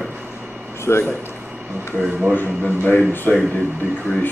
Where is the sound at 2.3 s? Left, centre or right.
Left.